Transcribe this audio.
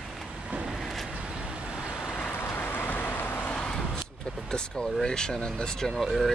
Some type of discoloration in this general area.